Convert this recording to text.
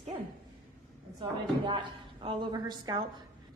Skin. And so I'm gonna do that all over her scalp.